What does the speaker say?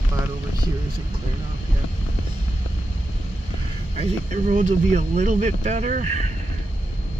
Spot over here isn't cleared off yet. I think the roads will be a little bit better.